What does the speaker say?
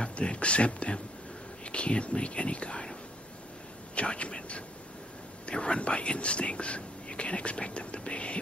Have to accept them. You can't make any kind of judgments. They're run by instincts. You can't expect them to behave.